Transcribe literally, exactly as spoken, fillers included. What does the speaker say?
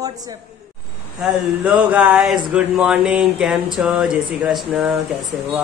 Hello guys, good morning, કેમ છો? જય શ્રી કૃષ્ણ, कैसे हो?